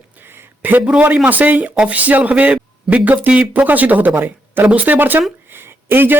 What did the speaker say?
ফেব্রুয়ারি মাসেই অফিসিয়ালভাবে বিজ্ঞপ্তি প্রকাশিত হতে পারে। তাহলে বুঝতেই পারছেন, এই যে।